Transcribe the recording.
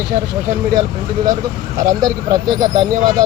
చేశారు. సోషల్ మీడియాలో, ప్రింట్ మీడియాలకు వారందరికీ ప్రత్యేక ధన్యవాదాలు.